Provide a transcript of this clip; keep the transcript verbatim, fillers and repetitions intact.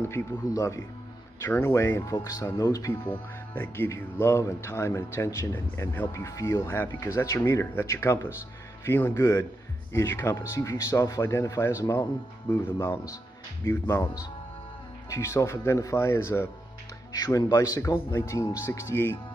The people who love you. Turn away and focus on those people that give you love and time and attention and, and help you feel happy, because that's your meter, that's your compass. Feeling good is your compass. If you self-identify as a mountain, move the mountains. Be with mountains. If you self-identify as a Schwinn bicycle, nineteen sixty-eight.